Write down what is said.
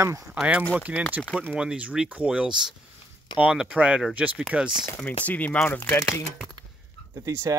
I am looking into putting one of these Recoils on the Predator just because, I mean, see the amount of venting that these have.